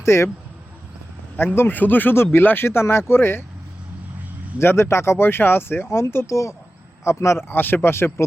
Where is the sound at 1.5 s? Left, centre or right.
Left.